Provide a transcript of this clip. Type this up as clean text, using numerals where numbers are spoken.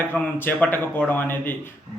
కార్యక్రమం చేపట్టకపోవడం అనేది.